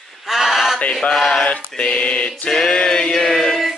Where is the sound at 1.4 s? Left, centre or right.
Left.